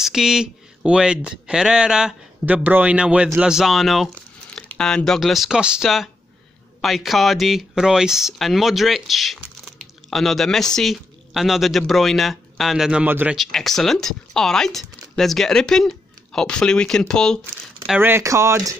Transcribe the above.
Ski with Herrera, De Bruyne with Lozano, and Douglas Costa, Icardi, Royce, and Modric. Another Messi, another De Bruyne, and another Modric. Excellent. All right, let's get ripping. Hopefully we can pull a rare card.